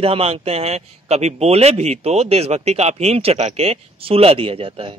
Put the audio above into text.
मांगते हैं, कभी बोले भी तो देशभक्ति का अफीम चटा के सुला दिया जाता है।